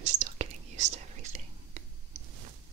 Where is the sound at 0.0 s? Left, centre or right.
Right.